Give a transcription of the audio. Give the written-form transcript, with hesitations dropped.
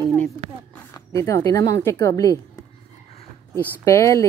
Init. Dito, tingnan mo ang check ko, Bli. Spelling.